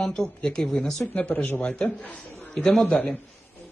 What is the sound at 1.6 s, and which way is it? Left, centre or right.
Speech, left.